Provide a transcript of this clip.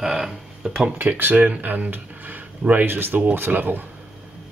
The pump kicks in and raises the water level.